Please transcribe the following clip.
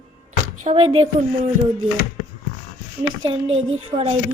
সবাই দেখুন মনোযোগ দিয়ে। আমি স্ট্যান্ডে এদিক সরাই।